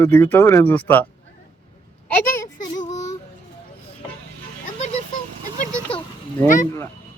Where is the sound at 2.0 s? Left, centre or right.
Centre.